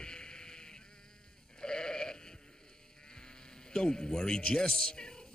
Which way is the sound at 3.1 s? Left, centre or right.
Left.